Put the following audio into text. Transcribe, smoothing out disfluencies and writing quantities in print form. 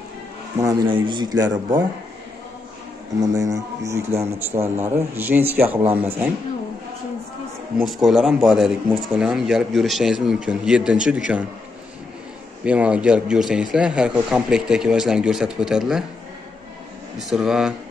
Mana yuzuklari bor. Bunda yana yuzuklarni chiroylari, женский bilan. Мужской lar ham bor dedik. Мужской lar ham kelib ko'rishingiz mumkin. 7-do'kon. Bemalol kelib ko'rsangizlar, har xil komplektdagi vajlarni ko'rsatib o'tadilar. Sirg'a.